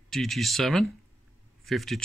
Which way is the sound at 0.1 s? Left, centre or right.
Centre.